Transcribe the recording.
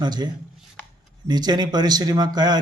છે, નીચેની પરિસ્થિતિમાં કયા